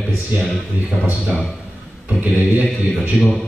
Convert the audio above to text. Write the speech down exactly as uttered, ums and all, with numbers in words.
Especial de discapacitados. Porque la idea es que los chicos.